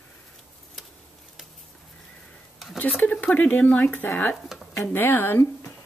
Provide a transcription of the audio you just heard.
I'm just going to put it in like that, and then